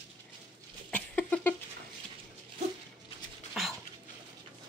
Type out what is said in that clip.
Oh.